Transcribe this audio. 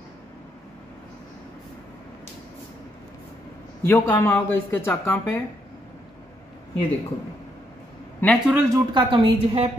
यो काम आओगा इसके चाका पे। ये देखो, नेचुरल जूट का कमीज है।